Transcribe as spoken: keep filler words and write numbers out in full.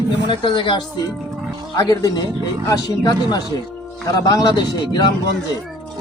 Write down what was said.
এমন একটা জায়গায় আসছি, আগের দিনে এই আশ্বিন কাতি মাসে সারা বাংলাদেশে গ্রামগঞ্জে।